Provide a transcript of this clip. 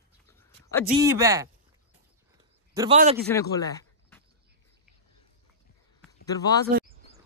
अजीब है। दरवाजा किसने खोला है? दरवाजा।